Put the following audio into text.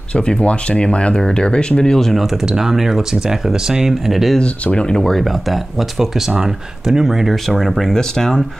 So if you've watched any of my other derivation videos, you'll note that the denominator looks exactly the same, and it is, so we don't need to worry about that. Let's focus on the numerator, so we're going to bring this down.